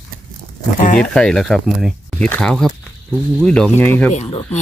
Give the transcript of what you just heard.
มันสิเห็ดไข่แล้วครับมื้อนี้ เห็ดขาวครับ อุ้ย ดอกใหญ่ครับ แป้งดอกใหญ